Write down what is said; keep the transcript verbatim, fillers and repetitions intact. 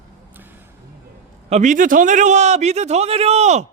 아, mid 더 내려와! Mid 더 내려!